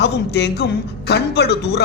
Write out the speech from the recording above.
யாவும் தேங்கும் கண்படு தூர.